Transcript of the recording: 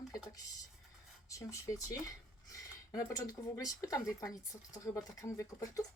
Lampie tak się świeci. Ja na początku w ogóle się pytam tej pani, co to chyba taka, mówię, kopertówka.